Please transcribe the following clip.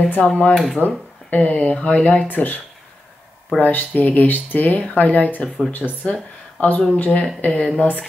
Wet n Wild'ın Highlighter Brush diye geçtiği highlighter fırçası. Az önce